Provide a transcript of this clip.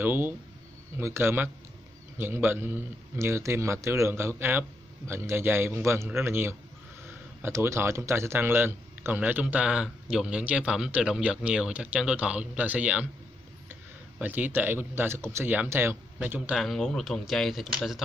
Nguy cơ mắc những bệnh như tim mạch, tiểu đường, cao huyết áp, bệnh dạ dày, vân vân rất là nhiều. Và tuổi thọ chúng ta sẽ tăng lên. Còn nếu chúng ta dùng những chế phẩm từ động vật nhiều thì chắc chắn tuổi thọ của chúng ta sẽ giảm và trí tuệ của chúng ta cũng sẽ giảm theo. Nếu chúng ta ăn uống đồ thuần chay thì chúng ta sẽ.